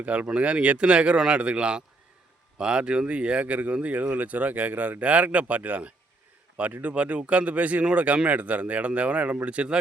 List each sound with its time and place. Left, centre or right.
0.0 s speech: right